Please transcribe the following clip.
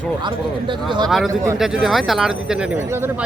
আরো দুই তিনটা যদি হয়। আরও দুই তিনটা যদি হয় তাহলে আরও দুই তিনটা নেবেন। এগুলো ধরে।